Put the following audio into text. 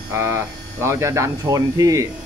เราจะดันชนที่